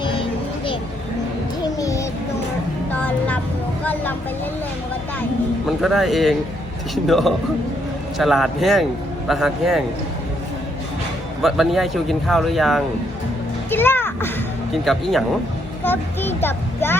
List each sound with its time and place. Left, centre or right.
0.0 s a sound: centre
1.6 s music: centre
2.9 s vehicle: centre
5.6 s a man's voice: centre
11.4 s a man's voice: centre